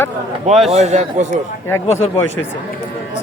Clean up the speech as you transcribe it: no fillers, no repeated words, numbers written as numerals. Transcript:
বয়স 1 বছর। 1 বছর বয়স হয়েছে।